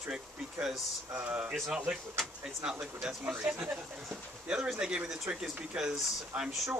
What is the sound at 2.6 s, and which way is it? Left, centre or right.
Speech, centre.